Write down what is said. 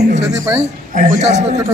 ସେଥିପାଇଁ 50 ଲକ୍ଷ ଟଙ୍କା।